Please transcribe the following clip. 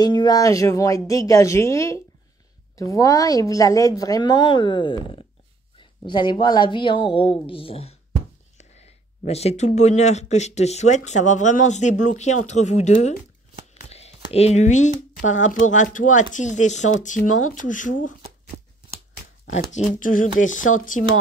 Les nuages vont être dégagés, tu vois, et vous allez être vraiment... vous allez voir la vie en rose. Ben, c'est tout le bonheur que je te souhaite. Ça va vraiment se débloquer entre vous deux. Et lui, par rapport à toi, a-t-il des sentiments toujours? A-t-il toujours des sentiments?